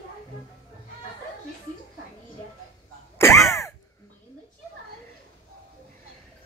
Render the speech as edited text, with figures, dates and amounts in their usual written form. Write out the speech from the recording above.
А также Симфамилия. Мы начинаем.